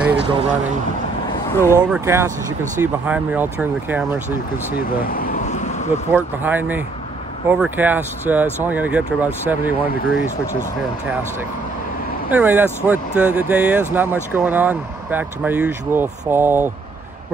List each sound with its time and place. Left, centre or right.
0.3 s speech: right
1.5 s speech: centre
1.9 s speech: centre
5.0 s vehicle: left
6.1 s speech: centre
12.3 s speech: centre